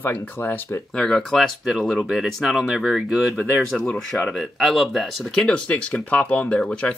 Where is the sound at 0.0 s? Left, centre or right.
Left.